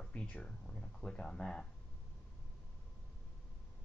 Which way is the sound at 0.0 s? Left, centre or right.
Centre.